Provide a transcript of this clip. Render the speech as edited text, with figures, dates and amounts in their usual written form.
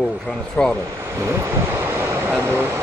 Boat on a trawler. Yeah. And there were